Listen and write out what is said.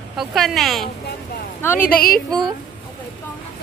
好看呢。然后你的衣服。